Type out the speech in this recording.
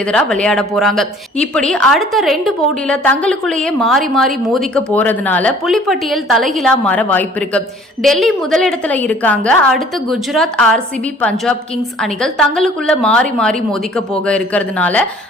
எதிராக விளையாட போறாங்க. இப்படி அடுத்த 2 போட்டியில தங்களுக்குள்ளேயே மாறி மாறி மோதிக்க போறதுனால புள்ளிப்பட்டியல் தலைகீழா மாற வாய்ப்பு இருக்கு. டெல்லி முதலிடத்துல இருக்காங்க. அடுத்து குஜராத், ஆர்சிபி, பஞ்சாப் கிங்ஸ் அணிகள் தங்களுக்குள்ள மாறி மாறி மோதிக்க போக இருக்கிறதுனால